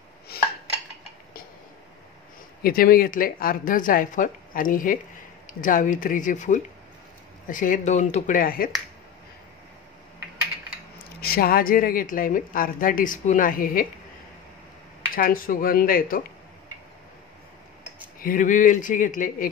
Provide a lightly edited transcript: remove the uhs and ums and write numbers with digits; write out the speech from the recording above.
इथे मी घेतले अर्ध जायफळ आणि हे जावित्रीचे फूल, असे दोन तुकडे आहेत. शहाजिरे घेतलं आहे मी, अर्धा टीस्पून आहे हे, छान सुगंध येतो. हिरवी वेलची घेतले.